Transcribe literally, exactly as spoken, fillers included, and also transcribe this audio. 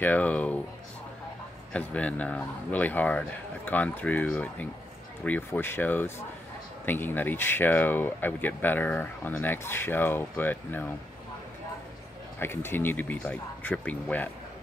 Show has been um, really hard. I've gone through, I think, three or four shows, thinking that each show I would get better on the next show, but no. I continue to be like dripping wet.